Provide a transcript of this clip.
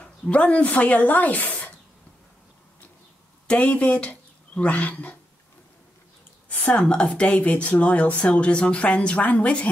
Run for your life! David ran. Some of David's loyal soldiers and friends ran with him.